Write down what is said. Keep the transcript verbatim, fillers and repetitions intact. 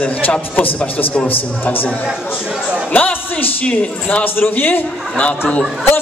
Trzeba posypać troszkę owsem, także. Na szczęście, na zdrowie, na tu.